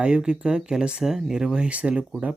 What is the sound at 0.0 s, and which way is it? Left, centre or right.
Speech, centre.